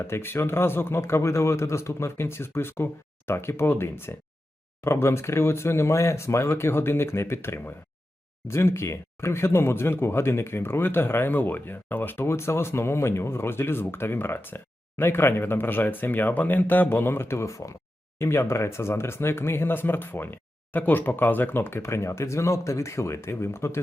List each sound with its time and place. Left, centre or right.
0.1 s speech: left